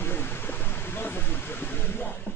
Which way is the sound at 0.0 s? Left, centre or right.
Left.